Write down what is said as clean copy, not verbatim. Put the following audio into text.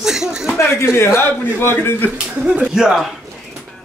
You better give me a hug when you walk in. Yeah.